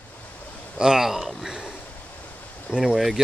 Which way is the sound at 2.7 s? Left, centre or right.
Centre.